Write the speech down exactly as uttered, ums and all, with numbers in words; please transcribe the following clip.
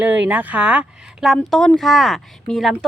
เลยนะคะลำต้นค่ะ มีลำต้น